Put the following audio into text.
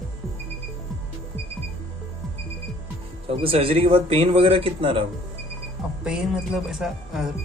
तो आपको सर्जरी के बाद पेन वगैरह कितना रहा? अब पेन मतलब ऐसा।